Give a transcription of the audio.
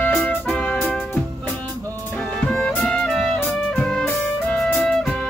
But I'm holding on.